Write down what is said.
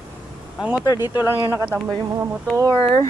Ang motor dito lang yung nakatambay yung mga motor.